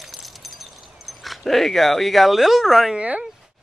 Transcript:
There you go. You got a little running in.